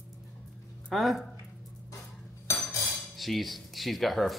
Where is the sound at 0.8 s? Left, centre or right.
Centre.